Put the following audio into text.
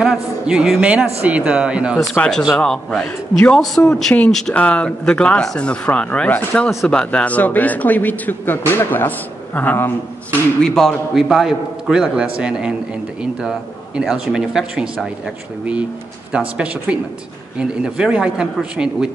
You may not see the scratches at all. Right. You also changed the glass in the front, right? Right. So tell us about that a little bit. So basically, we took Gorilla Glass. So we buy Gorilla Glass, and in the LG manufacturing side, actually, we've done special treatment in a very high temperature with